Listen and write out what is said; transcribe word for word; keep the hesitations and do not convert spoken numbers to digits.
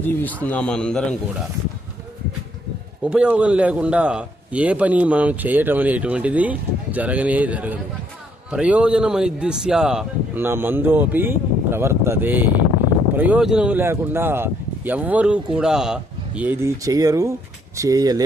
జీవిస్తున్నాం మనందరం కూడా. ఉపయోగం లేకుండా ఏ పని మనం చేయటం అనేటువంటిది జరగనే జరగదు. ప్రయోజనమనిద్దిశ్య నా మందోపి ప్రవర్తతే. ప్రయోజనం లేకుండా ఎవ్వరూ కూడా ఏది చెయ్యరు, చేయలే.